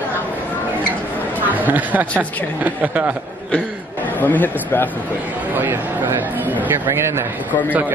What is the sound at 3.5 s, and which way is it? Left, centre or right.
A man's voice, left.